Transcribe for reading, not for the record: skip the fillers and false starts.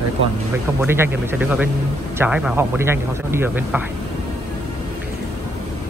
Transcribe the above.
Đấy, còn mình không muốn đi nhanh thì mình sẽ đứng ở bên trái, và họ muốn đi nhanh thì họ sẽ đi ở bên phải.